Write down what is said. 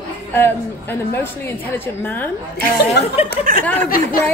An emotionally intelligent man. That would be great.